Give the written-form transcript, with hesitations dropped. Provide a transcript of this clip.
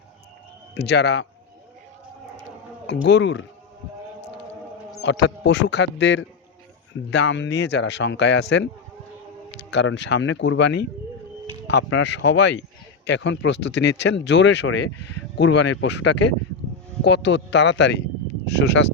যারা গরুর অর্থাৎ পশু খাদ্যের দাম নিয়ে যারা শঙ্কায় আছেন, কারণ সামনে কুরবানি, আপনারা সবাই এখন প্রস্তুতি নিচ্ছেন জোরে সোরে কুরবানির পশুটাকে কত তাড়াতাড়ি সুস্বাস্থ্য।